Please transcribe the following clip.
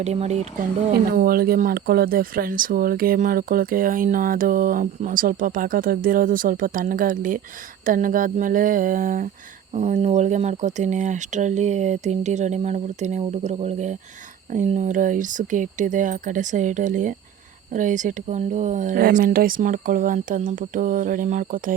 Ready ಮಾಡಿ ಇಟ್ಕೊಂಡು ಇನ್ನು ಹೋಳಿಗೆ ಮಾಡ್ಕೊಳ್ಳೋದೆ ಫ್ರೆಂಡ್ಸ್. ಹೋಳಿಗೆ ಮಾಡ್ಕೊಳ್ಳೋಕೆ ಇನ್ನು ಅದು ಸ್ವಲ್ಪ ಪಾಕ ತೆಗ್ದಿರೋದು ಸ್ವಲ್ಪ ತಣ್ಣಗಾಗಲಿ. ತಣ್ಣಗಾದ್ಮೇಲೆ ಇನ್ನು ಹೋಳಿಗೆ ಮಾಡ್ಕೋತೀನಿ. ಅಷ್ಟರಲ್ಲಿ ತಿಂಡಿ ರೆಡಿ ಮಾಡಿಬಿಡ್ತೀನಿ ಹುಡುಗರುಗಳ್ಗೆ. ಇನ್ನು ರೈಸ್ಗೆ ಇಟ್ಟಿದೆ ಆ ಕಡೆ ಸೈಡಲ್ಲಿ. ರೈಸ್ ಇಟ್ಕೊಂಡು ಲೆಮನ್ ರೈಸ್ ಮಾಡ್ಕೊಳ್ಳುವ ಅಂತ ಅಂದ್ಬಿಟ್ಟು ರೆಡಿ ಮಾಡ್ಕೋತಾ.